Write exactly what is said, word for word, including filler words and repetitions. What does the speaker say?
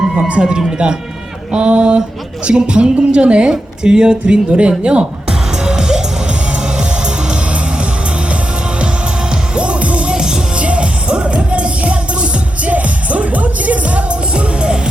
감사드립니다. 어, 지금 방금 전에 들려드린 노래는요. 모두의 축제, 서울 평안의 시간 숙제, 서울 멋지게 사고.